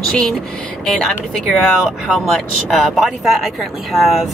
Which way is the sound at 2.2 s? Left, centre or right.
Centre.